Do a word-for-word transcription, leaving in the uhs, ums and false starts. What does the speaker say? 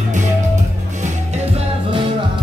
If ever I